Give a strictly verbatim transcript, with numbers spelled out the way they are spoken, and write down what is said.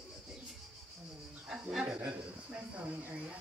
I think. You can edit. My sewing area.